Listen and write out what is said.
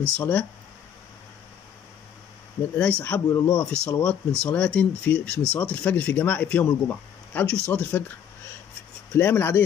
صلاة، ليس أحب إلى الله في الصلوات من صلاة الفجر في جماعة في يوم الجمعة. تعالوا نشوف صلاة الفجر في الأيام العادية.